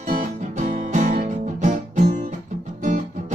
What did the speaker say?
(no speech)